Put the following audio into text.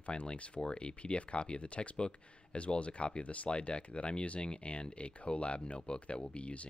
Find links for a PDF copy of the textbook, as well as a copy of the slide deck that I'm using and a Colab notebook that we'll be using.